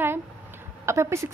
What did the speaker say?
है। अब यहाँ पे।